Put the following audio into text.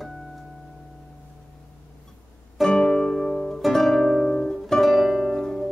(no speech)